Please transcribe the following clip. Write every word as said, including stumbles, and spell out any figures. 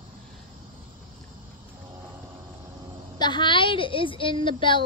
The hide is in the belly.